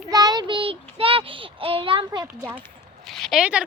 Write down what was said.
Sizlerle birlikte rampa yapacağız. Evet.